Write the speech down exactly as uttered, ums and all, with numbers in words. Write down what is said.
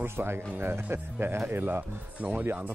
Navlestrengen, ja, eller nogle af de andre.